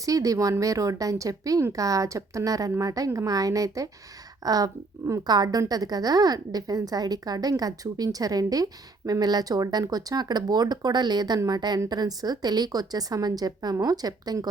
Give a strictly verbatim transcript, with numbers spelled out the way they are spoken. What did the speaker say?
ఇది one way road అని చెప్పి ఇంకా చెప్తున్నారనమాట. ఇంకా మా ఆయన అయితే కార్డు ఉంటుంది కదా, defence ID card, ఇంకా అది చూపించారండి. మేము ఇలా చూడడానికి వచ్చాం. అక్కడ బోర్డు కూడా లేదనమాట, ఎంట్రన్స్ తెలియక వచ్చేసామని చెప్పాము. చెప్తే ఇంకో.